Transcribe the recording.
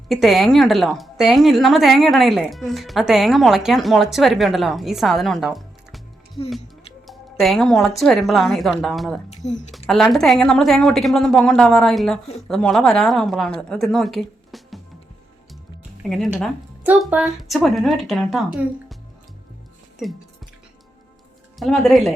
ഈ തേങ്ങയുണ്ടല്ലോ, തേങ്ങ നമ്മൾ തേങ്ങ ഇടണില്ലേ, ആ തേങ്ങ മുളച്ച് വരുമ്പോൾ ഉണ്ടല്ലോ ഈ സാധനം ഉണ്ടാവും. തേങ്ങ മുളച്ച് വരുമ്പോഴാണ് ഇതുണ്ടാവണത്. അല്ലാണ്ട് തേങ്ങ നമ്മൾ തേങ്ങ പൊട്ടിക്കുമ്പോഴൊന്നും പൊങ്ങുണ്ടാവാറില്ല. അത് മുള വരാറാകുമ്പോഴാണ്. അത് തിന്ന് നോക്കി, എങ്ങനെയുണ്ടടാ? സൂപ്പർ. ഇച്ചിരി പൊന്നിന് മേടിക്കണം കേട്ടോ. തിന്ന്. നല്ല മധുരമില്ലേ?